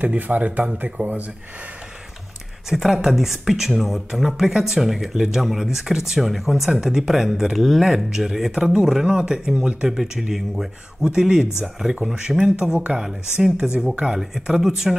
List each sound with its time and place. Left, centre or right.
0.0 s speech: right
2.7 s speech: centre; by 14.2 s right
14.3 s speech: centre